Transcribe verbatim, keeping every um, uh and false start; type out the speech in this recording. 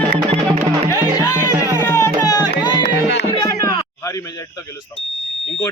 భారీ మెజార్టీతో గెలుస్తాం. ఇంకోటి.